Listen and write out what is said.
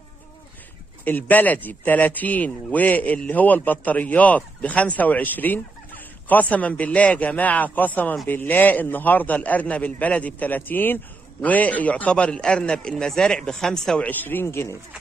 البلدي ب 30 واللي هو البطاريات ب 25. قسما بالله يا جماعة، قسما بالله النهارده الأرنب البلدي ب 30 ويعتبر الأرنب المزارع ب 25 جنيه.